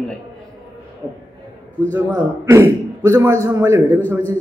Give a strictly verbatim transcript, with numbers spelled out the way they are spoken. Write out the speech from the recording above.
पुल्चोकमा पुल्चोकमा अहिलेसम्म मैले भेटेको सबै चाहिँ।